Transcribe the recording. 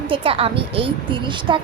থেকে আমি এই 30 টাকা।